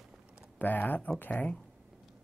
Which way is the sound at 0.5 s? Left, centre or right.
Left.